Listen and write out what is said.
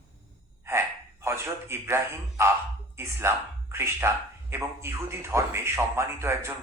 হ্যাঁ, হজরত ইব্রাহিম ইসলাম, খ্রিস্টান এবং ইহুদি ধর্মে সম্মানিত একজন।